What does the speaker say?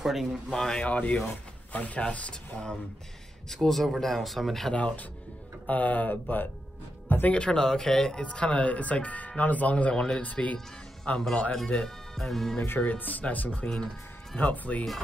Recording my audio podcast. School's over now, so I'm gonna head out. But I think it turned out okay. It's like not as long as I wanted it to be, but I'll edit it and make sure it's nice and clean. And hopefully